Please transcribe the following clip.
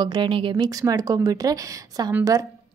ಒಗ್ಗರಣೆಗೆ ಮಿಕ್ಸ್ ಮಾಡ್ಕೊಂಬಿಟ್ರೆ ಸಾಂಬಾರು.